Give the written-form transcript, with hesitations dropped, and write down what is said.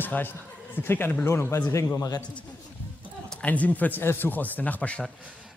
Reichen. Sie kriegt eine Belohnung, weil sie Regenwürmer rettet. Ein 4711-Tuch aus der Nachbarstadt.